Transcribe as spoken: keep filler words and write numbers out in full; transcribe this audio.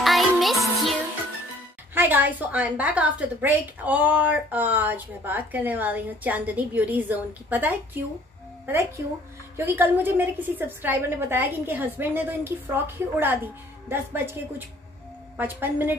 I missed you. Hi guys, so I am back after the break और आज मैं बात करने वाली हूँ चांदनी ब्यूटी जोन की। पता है क्यों? पता है क्यों? क्योंकि कल मुझे मेरे किसी सब्सक्राइबर ने बताया कि इनके हस्बैंड ने तो इनकी फ्रॉक ही उड़ा दी दस बज के कुछ पचपन मिनट।